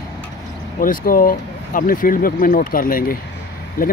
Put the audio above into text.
और इसको अपनी फील्ड बुक में नोट कर लेंगे। लेकिन।